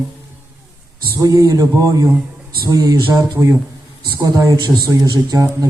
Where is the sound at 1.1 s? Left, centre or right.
Right.